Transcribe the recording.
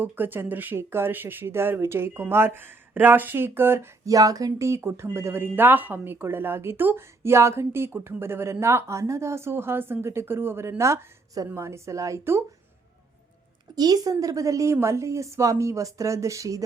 ಚಂದ್ರಶೇಖರ್, ಶಶಿಧರ್, ವಿಜಯಕುಮಾರ್, ರಾಜಶೇಖರ್ ಯಾಗಂಟಿ ಕುಟುಂಬದವರಿಂದ ಹಮ್ಮಿಕೊಳ್ಳಲಾಗಿತ್ತು. ಯಾಗಂಟಿ ಕುಟುಂಬದವರನ್ನ ಅನ್ನದಾಸೋಹ ಸಂಘಟಕರು ಅವರನ್ನ ಸನ್ಮಾನಿಸಲಾಯಿತು. ಈ ಸಂದರ್ಭದಲ್ಲಿ ಮಲ್ಲಯ್ಯ ಸ್ವಾಮಿ ವಸ್ತ್ರದ ಶ್ರೀಧರ್.